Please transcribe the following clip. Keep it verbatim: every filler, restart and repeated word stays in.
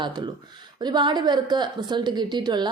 ആകത്തുള്ളൂ. ഒരുപാട് പേർക്ക് റിസൾട്ട് കിട്ടിയിട്ടുള്ള.